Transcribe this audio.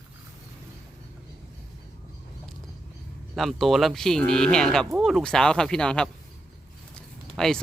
ลำโตลำชิงดีแห้งครับโอ้ลูกสาวครับพี่น้องครับ ไป